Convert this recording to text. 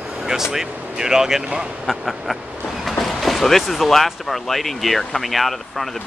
Go sleep, do it all again tomorrow. So this is the last of our lighting gear coming out of the front of the